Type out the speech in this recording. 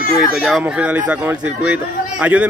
Circuito, ya vamos a finalizar con el circuito. Ayúdenme.